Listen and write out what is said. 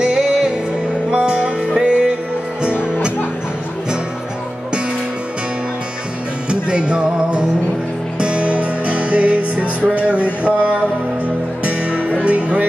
My face. Do they know this is where we come when we